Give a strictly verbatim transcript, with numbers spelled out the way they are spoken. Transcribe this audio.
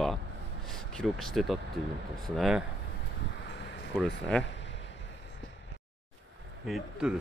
記録してたっていうことですね。これですね。えっとです。